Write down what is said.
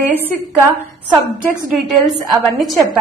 Basic గా subjects details అవన్నీ చెప్పారు.